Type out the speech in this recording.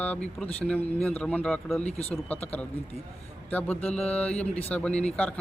मी प्रदूषण नियंत्रण मंडळाकडं लेखी स्वरूपात तक्रार दिली होती. त्याबद्दल MD साहेबांनी आणि कारखाना.